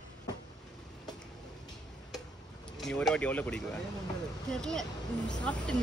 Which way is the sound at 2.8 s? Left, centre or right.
Centre.